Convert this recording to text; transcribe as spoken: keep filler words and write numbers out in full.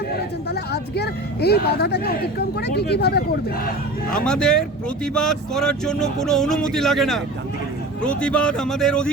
করেছেন, তাহলে আজকের এই বাধাটাকে অতিক্রম করে কি কিভাবে করবে? আমাদের প্রতিবাদ করার জন্য কোনো অনুমতি লাগে না। প্রতিবাদ আমাদের অধিকার।